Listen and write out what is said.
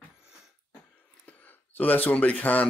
So that's going to be kind